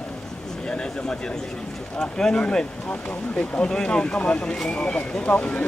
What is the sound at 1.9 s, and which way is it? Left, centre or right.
Speech, centre.